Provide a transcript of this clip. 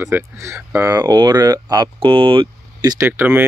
से। और आपको इस ट्रैक्टर में।